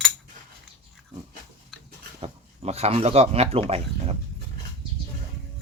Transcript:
ครับมาค้ำแล้วก็งัดลงไปนะครับ